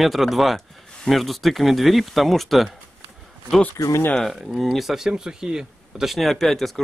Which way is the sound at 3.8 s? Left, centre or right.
Left.